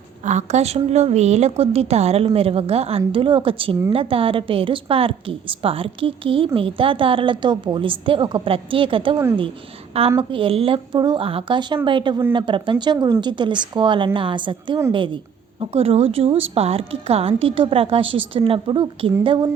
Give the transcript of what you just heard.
ఆకాశంలో వేల కొద్ది తారలు మెరవగా అందులో ఒక చిన్న తార పేరు స్పార్కీ. స్పార్కీకి మిగతా తారలతో పోలిస్తే ఒక ప్రత్యేకత ఉంది. ఆమెకు ఎల్లప్పుడూ ఆకాశం బయట ఉన్న ప్రపంచం గురించి తెలుసుకోవాలన్న ఆసక్తి ఉండేది. ఒకరోజు స్పార్కీ కాంతితో ప్రకాశిస్తున్నప్పుడు కింద ఉన్న.